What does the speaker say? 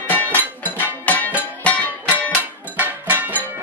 (no speech)